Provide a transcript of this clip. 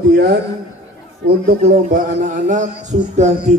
Kemudian untuk lomba anak-anak sudah di.